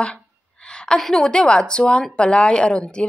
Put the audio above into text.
A hnu deuhah chuan palai a rawn tir.